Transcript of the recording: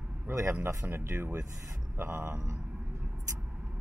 Really have nothing to do with